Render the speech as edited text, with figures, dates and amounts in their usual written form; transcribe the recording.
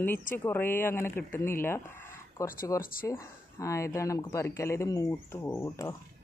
ഒന്നിച്ച് കുറേ അങ്ങനെ കിട്ടുന്നില്ല, കുറച്ച് കുറച്ച് ആയതാണ് നമുക്ക് പറിക്കാൻ. ഇത് മൂത്ത് പോകും കേട്ടോ.